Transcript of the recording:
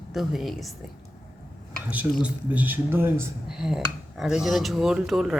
হয়ে গেছে। হাঁসের গোস্ত বেশি সিদ্ধ হয়ে গেছে। হ্যাঁ, আর ওই জন্য ঝোল টোল।